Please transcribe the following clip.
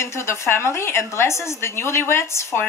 Into the family and blesses the newlyweds for